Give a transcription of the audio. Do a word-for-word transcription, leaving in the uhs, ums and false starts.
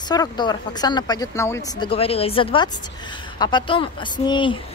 сорок долларов. Оксана пойдет на улице, договорилась за двадцать, а потом с ней.